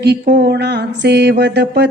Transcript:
कोणाचे वदप.